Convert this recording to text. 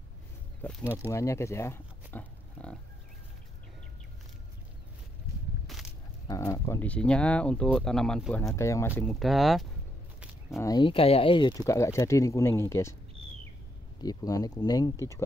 Juga bunga-bunganya guys ya. Nah, kondisinya untuk tanaman buah naga yang masih muda. Nah, ini kayaknya ya juga nggak jadi ini kuning nih guys. Di bunganya kuning, ini juga.